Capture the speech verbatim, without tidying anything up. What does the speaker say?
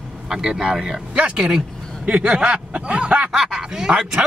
I'm getting out of here. Just kidding. I'm